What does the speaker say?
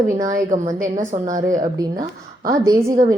விநாயகம் வந்து என்ன சொன்னார் அப்படின்னா, தேசிக.